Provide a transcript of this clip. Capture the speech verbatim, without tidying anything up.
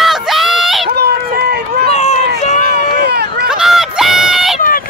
Zane! Come on, Zane! Run, Zane! Come on, Zane!